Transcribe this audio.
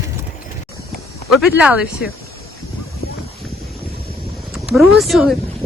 Попетляли всі. Бросили.